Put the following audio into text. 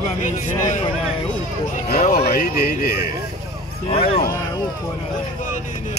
Evo ga, ide, ide. Ajmo.